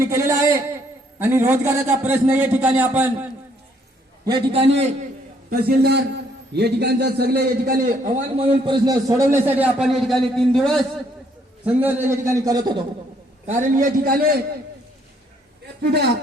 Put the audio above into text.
केलेला आहे आणि रोजगाराचा प्रश्न या ठिकाणी आपण या ठिकाणी तहसीलदार या ठिकाणचा सगळे या ठिकाणी आव्हान म्हणून प्रश्न सोडवण्यासाठी आपण या ठिकाणी 3 दिवस संघर्ष या ठिकाणी करत होतो. कारण या ठिकाणी सुद्धा.